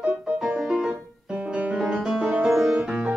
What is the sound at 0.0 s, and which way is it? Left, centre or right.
Music, centre.